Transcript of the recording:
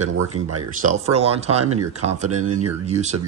Been working by yourself for a long time and you're confident in your use of